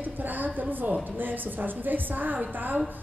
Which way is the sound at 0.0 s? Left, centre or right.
Right.